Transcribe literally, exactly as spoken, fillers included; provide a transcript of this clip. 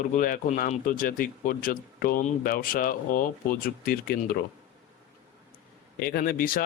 এখন আন্তর্জাতিক পর্যটন, ব্যবসা ও প্রযুক্তির কেন্দ্র। এখানে বিশাল।